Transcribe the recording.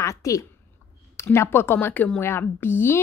Pate. N ap wè kòman ke mwen ap byen.